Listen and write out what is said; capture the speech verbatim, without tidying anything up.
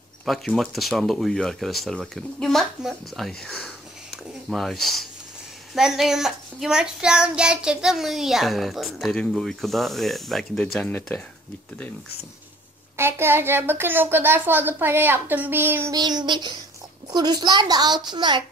Bak Yumak da şu anda uyuyor arkadaşlar, bakın. Yumak mı? Ay. Maviş. Ben de yumak, yumak şu an gerçekten uyuyor. Evet, derin bir uykuda ve belki de cennete gitti değil mi kızım? Arkadaşlar bakın o kadar fazla para yaptım. Bin bin bin. Kuruşlar da altın.